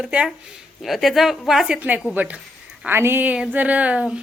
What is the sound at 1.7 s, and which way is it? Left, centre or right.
Speech, right.